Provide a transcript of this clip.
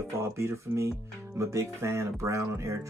A fall beater for me. I'm a big fan of brown on Air.